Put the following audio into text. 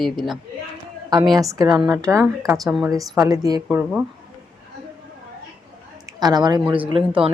দিয়ে দিলাম। আমি আজকে রান্নাটা কাঁচামরিচ ফালি দিয়ে করব। আর আমার এই মরিচগুলো কিন্তু অনেক।